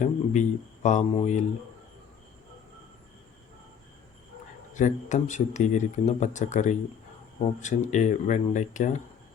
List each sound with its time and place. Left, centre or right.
0.0 s speech: left
4.7 s speech: left